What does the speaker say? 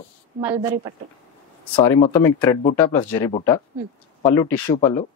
Mulberry పట్టు. Sorry మొత్తం మీకు థ్రెడ్ బుట్ట ప్లస్ జరీ బుట్ట. పళ్ళు టిష్యూ పళ్ళు.